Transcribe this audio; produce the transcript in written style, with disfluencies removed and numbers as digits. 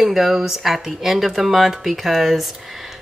Those at the end of the month because